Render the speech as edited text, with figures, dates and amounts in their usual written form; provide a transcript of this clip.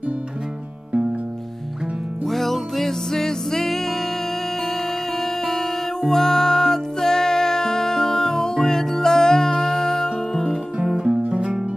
Well, this is it, what there with love.